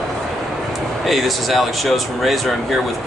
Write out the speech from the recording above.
Hey, this is Alex Shows from Razor. I'm here with